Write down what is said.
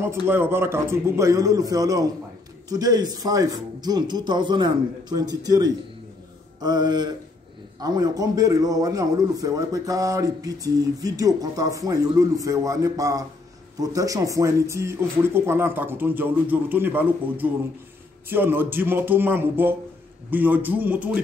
Rahmatullahi wa barakatuh. Gbogbo ẹ̀yin olólùfẹ́ Ọlọ́run, today is 5 June 2023. Àwọn èèyàn kan béèrè lọ́wọ́ wa ní àwọn olólùfẹ́ wa pé ká repeat fídíò kan ta fún ẹ̀yin olólùfẹ́ wa nípa protection fún ẹni tí ó ń forí kókó aláǹtakùn, tó ń jẹun lójú oorun, tó ní ìbálòpọ̀ ojú oorun, tí ọ̀nà dímọ́, tó má mú bọ́. Gbìyànjú mo tún.